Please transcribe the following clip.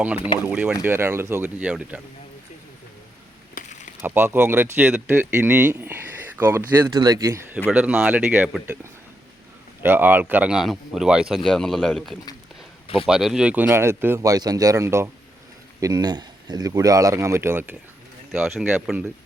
അതിന് മുകളിൽ കൂടി വണ്ടി വരാനുള്ളൊരു സൗകര്യം ചെയ്യാൻ വേണ്ടിയിട്ടാണ്. അപ്പോൾ ആ കോൺക്രീറ്റ് ചെയ്തിട്ട്, ഇനി കോൺക്രീറ്റ് ചെയ്തിട്ട് എന്താക്കി, ഇവിടെ ഒരു 4 അടി ഗ്യാപ്പിട്ട് ആൾക്കിറങ്ങാനും ഒരു വായുസഞ്ചാരം എന്നുള്ള ലെവലിക്ക്. അപ്പോൾ പലരും ചോദിക്കുന്നതിനകത്ത് വായുസഞ്ചാരം ഉണ്ടോ, പിന്നെ ഇതിൽ കൂടി ആളിറങ്ങാൻ പറ്റുമോ എന്നൊക്കെ. അത്യാവശ്യം ഗ്യാപ്പുണ്ട്.